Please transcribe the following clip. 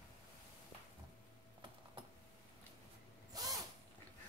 (no speech)